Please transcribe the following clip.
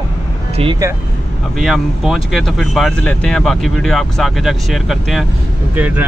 ठीक है, अभी हम पहुंच गए तो फिर बर्ड्स लेते हैं, बाकी वीडियो आपके साथ आगे जाके शेयर करते हैं, क्योंकि।